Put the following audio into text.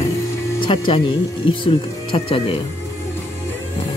찻잔이 입술 찻잔이에요.